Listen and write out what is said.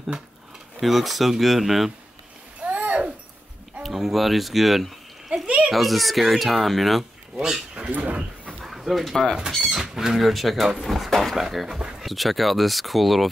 He looks so good, man. I'm glad he's good. That was a scary time, you know? All right, we're going to go check out some spots back here. So check out this cool little